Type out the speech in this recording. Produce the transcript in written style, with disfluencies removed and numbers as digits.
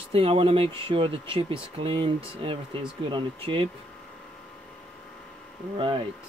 Thing I want to make sure the chip is cleaned, everything is good on the chip. Right.